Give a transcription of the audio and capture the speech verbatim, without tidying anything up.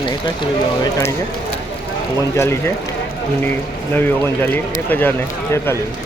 એકાસી રૂપિયામાં વેચાણી છે. ઓગણચાલીસ છે જૂની, નવી ઓગણચાલીસ એક હજાર ને તેતાલીસ.